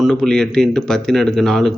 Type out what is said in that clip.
1.8 × 10⁴.